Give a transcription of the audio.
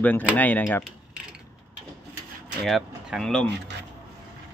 เบิ่งข้างในนะครับ นี่ครับ ถังลม